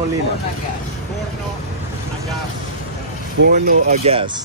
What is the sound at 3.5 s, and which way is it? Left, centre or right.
Speech, right.